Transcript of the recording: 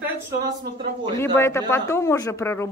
Считают, что она смотровой. Либо это потом уже прорубали.